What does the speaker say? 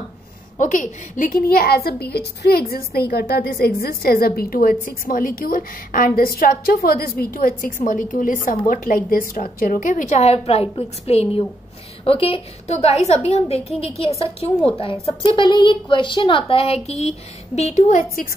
Okay, लेकिन ये as a BH3 exist नहीं करता, this exist as a B2H6 molecule and the structure for this B2H6 molecule is somewhat like this structure, okay, which I have tried to explain you. Okay, तो guys अभी हम देखेंगे कि ऐसा क्यों होता है। सबसे पहले ये क्वेश्चन आता है कि B2H6।